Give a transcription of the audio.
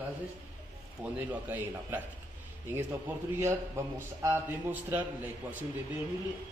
Ponerlo acá en la práctica. En esta oportunidad vamos a demostrar la ecuación de Bernoulli.